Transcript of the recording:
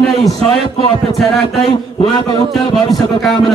नै सहयोगको अपेक्षा राख्दै उहाँको उज्जवल भविष्यको कामना।